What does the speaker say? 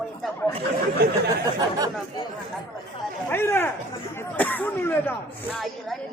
ஐயரே, பூநூலேதான். நான் ஐயரா?